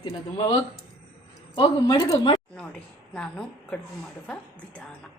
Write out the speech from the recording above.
ತಿನ್ನೋದು. ಹೋಗು ಹೋಗು, ಮಡಗು ಮಡ್. ನೋಡಿ, ನಾನು ಕಡುಬು ಮಾಡುವ ವಿಧಾನ.